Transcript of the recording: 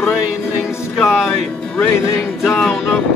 Raining sky, raining down.